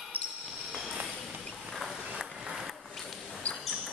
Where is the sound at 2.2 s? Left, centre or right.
Centre.